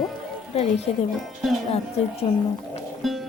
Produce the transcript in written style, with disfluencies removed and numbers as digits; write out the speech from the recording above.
ওটা রেখে দেবো রাত্রের জন্য।